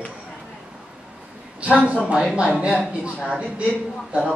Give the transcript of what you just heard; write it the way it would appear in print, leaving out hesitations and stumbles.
ช่างสมัยใหม่เนี่ยอิจฉานิดๆแต่เรา